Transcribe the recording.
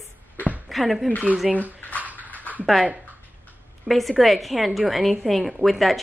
Kind of confusing, but basically I can't do anything with that.